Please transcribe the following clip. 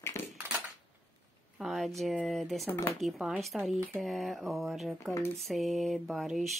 आज दिसंबर की 5 तारीख है और कल से बारिश।